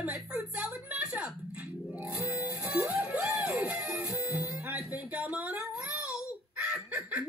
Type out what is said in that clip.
My fruit salad mashup! Woohoo! I think I'm on a roll!